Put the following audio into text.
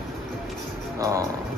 Oh.